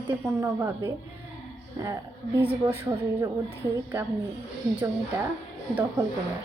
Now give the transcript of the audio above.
শান্তিপূর্ণভাবে 20 বছরের অধিক আপনি জমিটা দখল করে।